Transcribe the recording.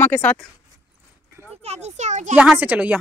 के साथ। यहाँ से चलो, यहाँ।